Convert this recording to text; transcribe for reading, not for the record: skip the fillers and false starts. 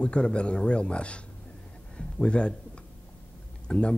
We could have been in a real mess. We've had a number.